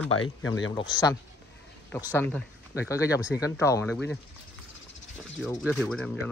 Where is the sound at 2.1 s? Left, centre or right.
Centre.